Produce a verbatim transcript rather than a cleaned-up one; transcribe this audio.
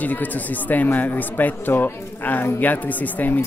Di questo sistema rispetto agli altri sistemi.